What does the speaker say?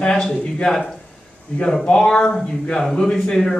Fantastic. You've got a bar, you've got a movie theater.